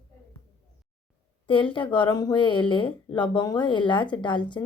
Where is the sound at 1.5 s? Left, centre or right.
Centre.